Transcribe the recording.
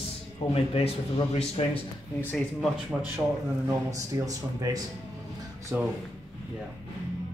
Homemade bass with the rubbery strings. You can see it's much, much shorter than a normal steel strung bass. So, yeah.